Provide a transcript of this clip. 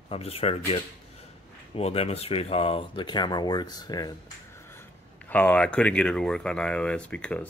I'm just trying to demonstrate how the camera works and how I couldn't get it to work on iOS because